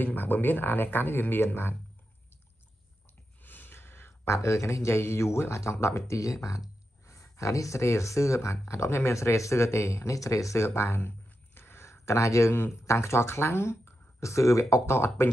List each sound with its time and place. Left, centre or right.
0.0 s speech: left
3.4 s a sound: left
4.4 s speech: left